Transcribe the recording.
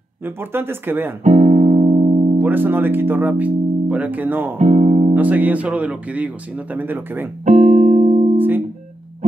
Lo importante es que vean. Por eso no le quito rápido, para que no se guíen solo de lo que digo, sino también de lo que ven. ¿Sí?